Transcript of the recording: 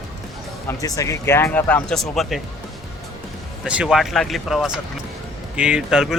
आमची सगळी गँग आता आमच्यासोबत आहे. तशी वाट लागली प्रवासात की टर्ब्युलन्स.